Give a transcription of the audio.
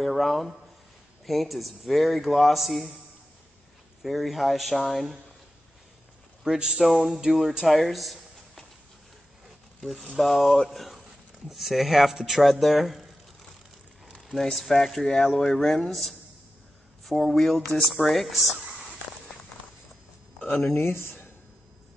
Around. Paint is very glossy, very high shine. Bridgestone Dueler tires with about, say, half the tread there. Nice factory alloy rims, four-wheel disc brakes underneath.